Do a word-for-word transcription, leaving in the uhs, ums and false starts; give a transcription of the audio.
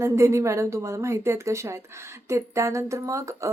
Nandini madam तुम्हाला माहिती आहेत कशा आहेत ते. त्यानंतर मग.